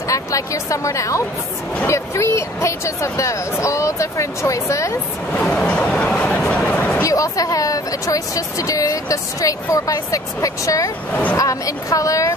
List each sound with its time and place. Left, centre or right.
0.1 s speech: left
5.3 s speech: centre
6.5 s a sound: centre
7.0 s speech: left